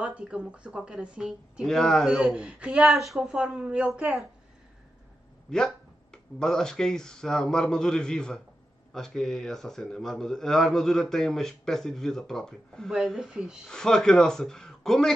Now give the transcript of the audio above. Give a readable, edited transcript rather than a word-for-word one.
Uma coisa qualquer assim. Tipo, que reage conforme ele quer. Yeah. Mas acho que é isso. Há uma armadura viva. Acho que é essa a cena. A armadura tem uma espécie de vida própria. Bué da fixe. Fucking awesome. Como é